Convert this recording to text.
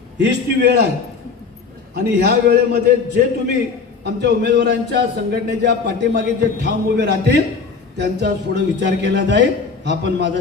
हीच ती वेळ आहे आणि ह्या वेळेमध्ये जे तुम्ही आमच्या उमेदवारांच्या संघटनेच्या पाठीमागे जे ठाम उभे राहतील त्यांचा पुढे विचार केला जाईल. हा पण माझा.